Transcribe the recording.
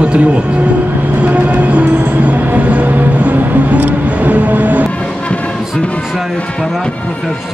Патриот. Завершает парад прохождение.